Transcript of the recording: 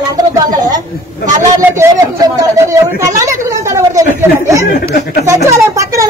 అందరూ దొంగలే. కళ్ళారులో ఏమి ఎక్కువ ఎవరు కళ్ళాలు ఎత్తుకునే కూడా తెలియట్లేదండి. సచివాలయం పక్కనే.